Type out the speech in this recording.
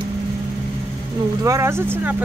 Ну, в два раза цена.